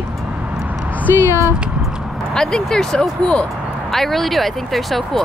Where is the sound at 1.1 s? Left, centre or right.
Right.